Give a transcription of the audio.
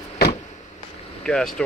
Gas door.